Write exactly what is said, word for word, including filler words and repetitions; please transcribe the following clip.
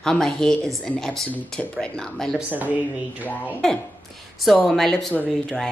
How my hair is an absolute tip right now. My lips are very, very dry. Yeah. So my lips were very dry.